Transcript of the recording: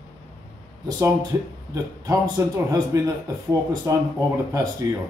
The town centre has been focused on over the past year.